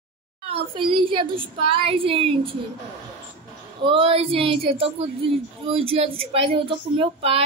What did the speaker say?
Feliz Dia dos Pais, gente. Oi, gente, eu tô com o Dia dos Pais, eu tô com meu pai.